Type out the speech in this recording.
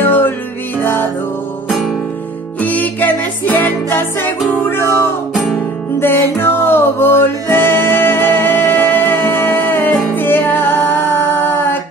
Olvidado y que me sienta seguro de no volverte a.